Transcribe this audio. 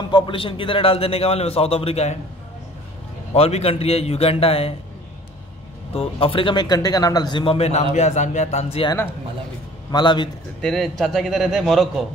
Population किधर है डाल देने का मालूम है? साउथ अफ्रीका है, और भी कंट्री है, युगांडा है। तो अफ्रीका में एक कंट्री का नाम डाल, जिम्बाब्वे, नाम्बिया, जाम्बिया, तांजिया है ना, मालावी। मालावी। तेरे चाचा किधर रहते हैं? मोरक्को।